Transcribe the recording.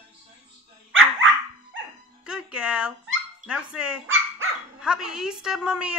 Good girl. Now say, Happy Easter, Mummy.